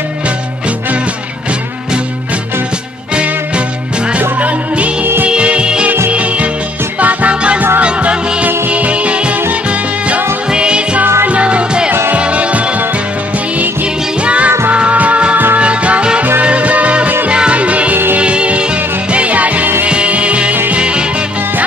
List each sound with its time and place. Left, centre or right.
4.4 s music: right
14.2 s music: right
14.7 s music of bollywood: right
15.6 s music: right